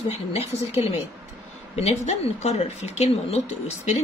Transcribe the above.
وإحنا بنحفظ الكلمات، بنفضل نكرر في الكلمة نطق و spelling.